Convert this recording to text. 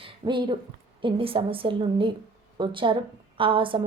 మీరు ఎన్ని సమస్యల నుండి వచ్చారో ఆ.